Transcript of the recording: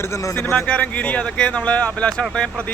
സിനിമാക്കാരൻ ഗിരി, അതൊക്കെ നമ്മളെ അഭിലാഷ് അട്ടയം.